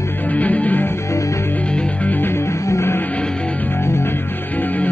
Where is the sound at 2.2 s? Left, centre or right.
Left.